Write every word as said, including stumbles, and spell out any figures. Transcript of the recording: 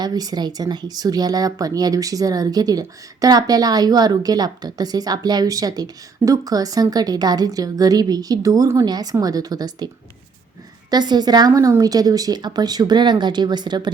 विसरायचं नाही. सूर्याला आपण या दिवशी जर अर्घ्य दिलं तर आपल्याला आयु आरोग्य लाभतं. तसेच आपल्या आयुष्यातील दुःख, संकटे, दारिद्र्य, गरिबी ही दूर होण्यास मदत होत असते. तसेच रामनवमीच्या दिवशी आपण शुभ्र रंगाचे वस्त्र.